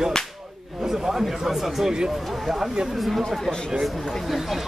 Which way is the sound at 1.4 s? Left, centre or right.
Centre.